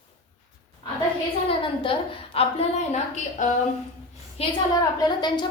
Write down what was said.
आता हे झाल्यानंतर आपल्याला आहे ना की हे झाल्यावर आपल्याला त्यांच्या